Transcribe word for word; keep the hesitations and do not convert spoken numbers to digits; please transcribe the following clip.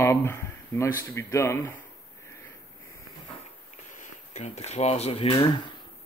Nice to be done. Got the closet here.